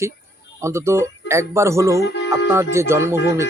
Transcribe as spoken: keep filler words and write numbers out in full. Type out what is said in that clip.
অন্তত একবার হলেও আপনার যে জন্মভূমি।